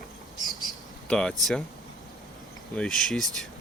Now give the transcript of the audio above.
Таця. Ну і 6.